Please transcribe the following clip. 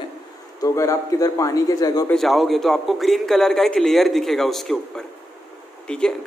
तो अगर आप किधर पानी के जगह पे जाओगे तो आपको ग्रीन कलर का एक लेयर दिखेगा उसके ऊपर, ठीक है।